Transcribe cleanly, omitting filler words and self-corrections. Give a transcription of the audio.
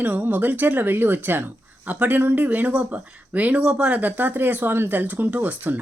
నేను మొగలిచెర్ల వెళ్ళి వచ్చాను. అప్పటి నుండి వేణుగోపాల దత్తాత్రేయ స్వామిని తలుచుకుంటూ వస్తున్నా.